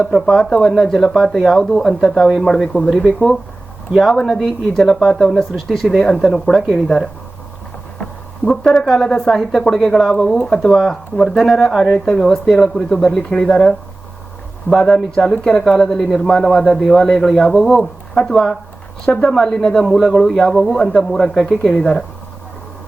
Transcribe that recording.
ಪ್ರಪಾತವನ್ನು, ಜಲಪಾತ ಯಾವುದು ಅಂತ ತಾವು ಏನು ಮಾಡಬೇಕು? ಬರಿಬೇಕು. ಯಾವ ನದಿ ಈ ಜಲಪಾತವನ್ನು ಸೃಷ್ಟಿಸಿದೆ ಅಂತಲೂ ಕೂಡ ಕೇಳಿದ್ದಾರೆ. ಗುಪ್ತರ ಕಾಲದ ಸಾಹಿತ್ಯ ಕೊಡುಗೆಗಳಾವವು ಅಥವಾ ವರ್ಧನರ ಆಡಳಿತ ವ್ಯವಸ್ಥೆಗಳ ಕುರಿತು ಬರ್ಲಿಕ್ಕೆ ಹೇಳಿದ್ದಾರೆ. ಬಾದಾಮಿ ಚಾಲುಕ್ಯರ ಕಾಲದಲ್ಲಿ ನಿರ್ಮಾಣವಾದ ದೇವಾಲಯಗಳು ಯಾವುವು ಅಥವಾ ಶಬ್ದ ಮಾಲಿನ್ಯದ ಮೂಲಗಳು ಯಾವುವು ಅಂತ ಮೂರಂಕಕ್ಕೆ ಕೇಳಿದ್ದಾರೆ.